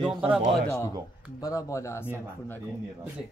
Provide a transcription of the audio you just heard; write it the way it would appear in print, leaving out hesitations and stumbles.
برا بالا. برا بالا اصلا خور نکن. بده.